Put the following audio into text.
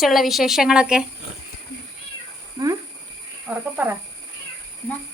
ഉള്ള വിശേഷങ്ങളൊക്കെ ഉറക്കെ പറ. എന്നാ.